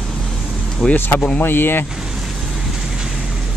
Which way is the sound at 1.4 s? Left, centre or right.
Left.